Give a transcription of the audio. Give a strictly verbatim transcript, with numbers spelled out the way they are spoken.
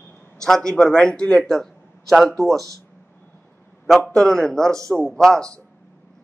છાતી પર વેન્ટિલેટર ચાલતું હશે, ડોક્ટર અને નર્સો ઊભા હશે.